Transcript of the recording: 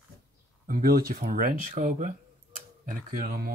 Een beeldje van Ranch kopen. En dan kun je er een mooi.